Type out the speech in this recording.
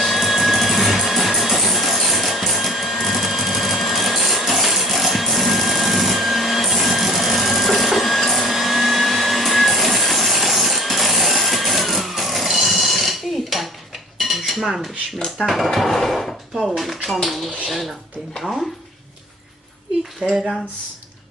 I tak już mamy śmietankę połączoną z żelatyną. I teraz